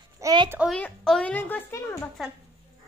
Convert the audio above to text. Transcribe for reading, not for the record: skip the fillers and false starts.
Evet, oyunu göstereyim mi Batuhan?